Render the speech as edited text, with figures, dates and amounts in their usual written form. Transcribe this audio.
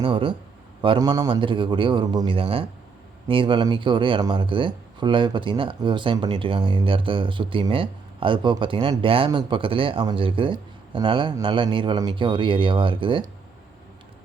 ஒரு வருமானம் வந்துருக்கக்கூடிய ஒரு பூமி தாங்க. நீர் வளமிக்க ஒரு இடமா இருக்குது. ஃபுல்லாகவே பார்த்திங்கன்னா விவசாயம் பண்ணிகிட்ருக்காங்க இந்த இடத்த சுற்றியுமே. அது போக பார்த்திங்கன்னா டேமுக்கு பக்கத்துலேயே அமைஞ்சிருக்குது. அதனால் நல்ல நீர் வளமிக்க ஒரு ஏரியாவாக இருக்குது.